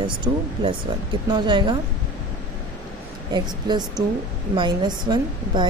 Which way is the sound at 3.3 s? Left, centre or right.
Centre.